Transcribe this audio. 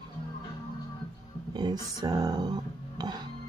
And so.